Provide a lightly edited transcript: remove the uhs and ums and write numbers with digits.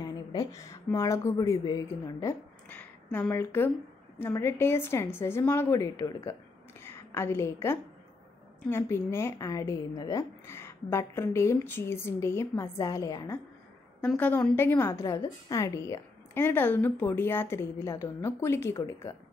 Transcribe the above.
ഞാനിവിടെ മുളക് പൊടി ഉപയോഗിക്കുന്നുണ്ട്. നമ്മൾക്ക് നമ്മുടെ ടേസ്റ്റ് അനുസരിച്ച് മുളക് പൊടി ഇട്ട് കൊടുക്കുക. അതിലേക്ക് ഞാൻ പിന്നെ ആഡ് ചെയ്യുന്നത് ബട്ടറിന്റെയും ചീസിന്റെയും മസാലയാണ്. നമുക്കതുണ്ടെങ്കിൽ മാത്രം അത് ആഡ് ചെയ്യുക. എന്നിട്ട് അതൊന്ന് പൊടിയാത്ത രീതിയിൽ അതൊന്ന് കുലുക്കി കൊടുക്കുക.